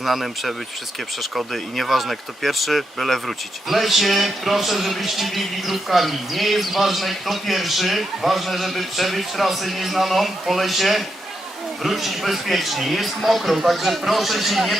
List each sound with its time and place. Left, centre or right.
0.0 s speech: centre